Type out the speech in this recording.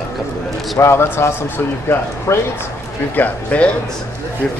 couple of minutes. Wow, that's awesome. So you've got crates, we've got beds, we've